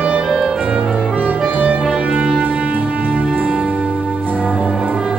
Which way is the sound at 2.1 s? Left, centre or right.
Right.